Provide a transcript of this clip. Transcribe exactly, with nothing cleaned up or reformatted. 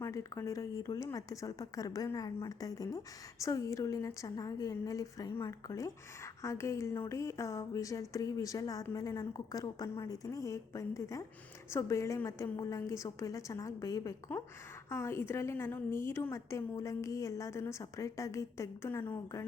ಮಾಡಿಟ್ಕೊಂಡಿರೋ ಈರುಳ್ಳಿ ಮತ್ತು ಸ್ವಲ್ಪ ಕರಿಬೇವನ್ನ ಆ್ಯಡ್ ಮಾಡ್ತಾಯಿದ್ದೀನಿ. ಸೊ ಈರುಳ್ಳಿನ ಚೆನ್ನಾಗಿ ಎಣ್ಣೆಲಿ ಫ್ರೈ ಮಾಡ್ಕೊಳ್ಳಿ. ಹಾಗೆ ಇಲ್ಲಿ ನೋಡಿ, whistle three whistle ಆದಮೇಲೆ ನಾನು ಕುಕ್ಕರ್ ಓಪನ್ ಮಾಡಿದ್ದೀನಿ, ಹೇಗೆ ಬಂದಿದೆ. ಸೊ ಬೇಳೆ ಮತ್ತು ಮೂಲಂಗಿ ಸೊಪ್ಪು ಎಲ್ಲ ಚೆನ್ನಾಗಿ ಬೇಯಬೇಕು. ಇದರಲ್ಲಿ ನಾನು ನೀರು ಮತ್ತು ಮೂಲಂಗಿ ಎಲ್ಲದನ್ನು ಸಪ್ರೇಟಾಗಿ ತೆಗೆದು ನಾನು ಒಗ್ಗರಣೆ.